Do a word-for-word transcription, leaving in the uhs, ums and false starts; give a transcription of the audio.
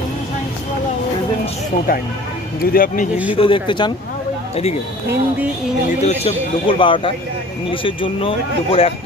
Present show time, যদি আপনি হিন্দিতে দেখতে চান এদিকে। হিন্দি, হিন্দিতে হচ্ছে দুপুর বারোটা, ইংলিশের জন্য দুপুর একটা।